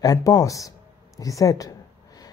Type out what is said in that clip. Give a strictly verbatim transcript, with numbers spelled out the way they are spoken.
And pass, he said.